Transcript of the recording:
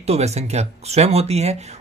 तो वह संख्या स्वयं होती है।